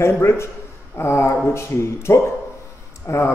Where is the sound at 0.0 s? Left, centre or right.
Left.